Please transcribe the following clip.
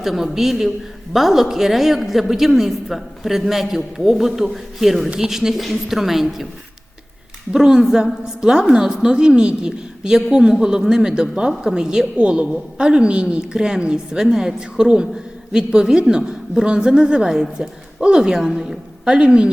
Автомобілів, балок і рейок для будівництва, предметів побуту, хірургічних інструментів. Бронза – сплав на основі міді, в якому головними добавками є олово, алюміній, кремній, свинець, хром. Відповідно, бронза називається олов'яною, алюміній.